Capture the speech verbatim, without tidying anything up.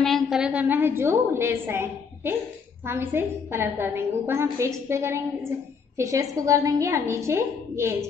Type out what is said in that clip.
हमें कलर करना है जो लेस है, ठीक। तो हम इसे कलर कर देंगे। ऊपर हम फिक्स पे करेंगे, फिशेस को कर देंगे और नीचे ये।